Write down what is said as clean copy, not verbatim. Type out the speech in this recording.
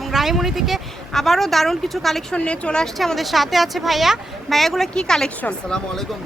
রাহিমণি থেকে আবারও দারুণ কিছু কালেকশন নিয়ে চলে আসছে। আমাদের সাথে আছে ভাইয়া। ভাইয়াগুলো কি কালেকশন? আসসালামু আলাইকুম।